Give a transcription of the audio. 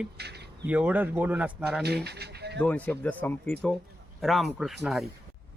एवढंच बोलून असणारा मी दोन शब्द संपितो. रामकृष्ण हरी.